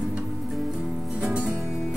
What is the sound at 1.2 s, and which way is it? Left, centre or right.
Music, centre.